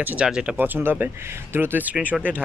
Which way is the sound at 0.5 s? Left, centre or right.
Right.